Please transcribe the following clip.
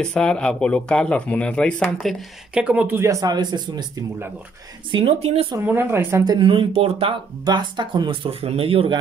Empezar a colocar la hormona enraizante, que como tú ya sabes es un estimulador. Si no tienes hormona enraizante, no importa, basta con nuestro remedio orgánico.